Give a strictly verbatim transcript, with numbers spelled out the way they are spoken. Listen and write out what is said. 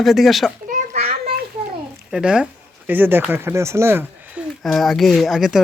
এদিকে আসো। এটা এই যে দেখো, এখানে আছে না, আহ, আগে আগে তো।